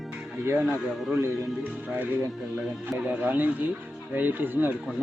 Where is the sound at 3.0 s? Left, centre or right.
Right.